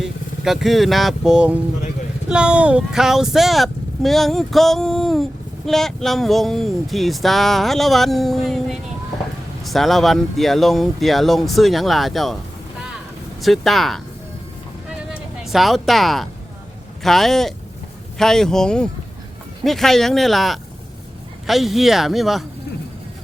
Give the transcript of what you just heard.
ก็คือนาโป่ง เล่าข่าวแซบเมืองคง และลำวงที่สารวัน สารวันเตี่ยลงเตี่ยลงซื้อหยังลาเจ้า ซื้อต้า สาวต้า ขายไข่หงส์มีไข่หยังเนี่ยล่ะไข่เหี้ยมีบ่?